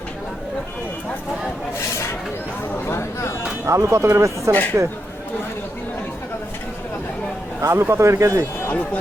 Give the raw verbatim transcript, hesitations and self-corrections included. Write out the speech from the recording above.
আলু কত করে বেচতেছেন আজকে? আলু কত করে কেজি? আলু।